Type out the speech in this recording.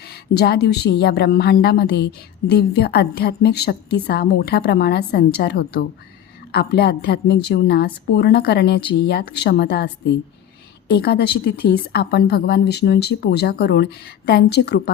ज्या दिवशी या ब्रह्मांडामध्ये दिव्य आध्यात्मिक शक्तीचा मोठ्या प्रमाणात संचार होतो. आपल्या आध्यात्मिक जीवनास पूर्ण करण्याची यात क्षमता असते. एकादशी तिथीस आपण भगवान विष्णूंची पूजा करून त्यांची कृपा.